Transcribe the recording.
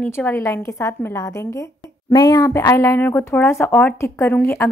नीचे वाली लाइन के साथ मिला देंगे। मैं यहाँ पे आईलाइनर को थोड़ा सा और थिक करूँगी।